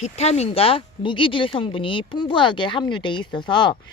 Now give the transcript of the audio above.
비타민과 무기질 성분이 풍부하게 함유되어 있어서